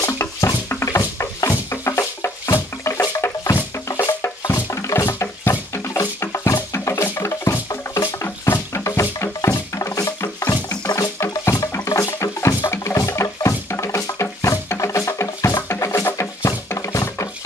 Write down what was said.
(no speech)